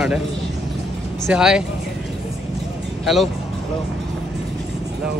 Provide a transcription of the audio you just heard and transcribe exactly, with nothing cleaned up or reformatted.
Say hi. Hello. Hello. Hello.